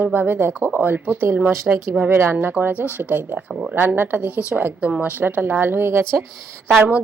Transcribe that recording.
সুন্দরভাবে দেখো অল্প তেল মশলায় কিভাবে রান্না করা যায় সেটাই দেখাবো। রান্নাটা দেখেছো একদম মশলাটা লাল হয়ে গেছে, তার মধ্যে।